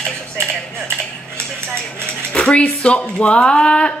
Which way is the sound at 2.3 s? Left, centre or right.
Left.